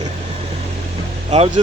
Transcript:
Avcı.